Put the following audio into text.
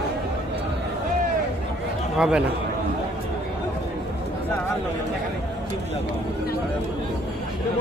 হবে না।